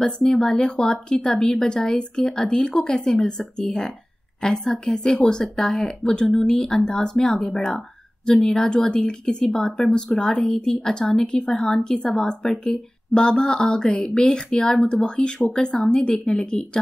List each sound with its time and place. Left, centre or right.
0.0 s a woman's voice: centre